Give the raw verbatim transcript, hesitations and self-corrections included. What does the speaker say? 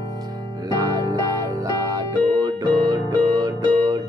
La la la do do do do.